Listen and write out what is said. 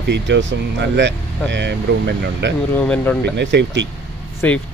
ഫീച്ചേഴ്സും നല്ല ഇമ്പ്രൂവ്മെന്റ് ഉണ്ട്. ഇമ്പ്രൂവ്മെന്റ് ഉണ്ട്. പിന്നെ സേഫ്റ്റി. സേഫ്റ്റി.